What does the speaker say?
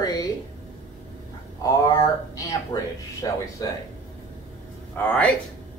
Our amperage, shall we say. All right.